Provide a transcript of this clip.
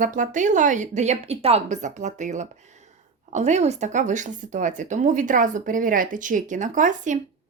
Заплатила, де я б і так би заплатила б. Але ось така вийшла ситуація. Тому відразу перевіряйте чеки на касі.